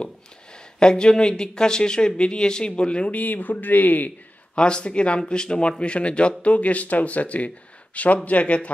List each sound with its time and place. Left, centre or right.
0.7 s speech: centre
3.1 s speech: left
4.6 s speech: left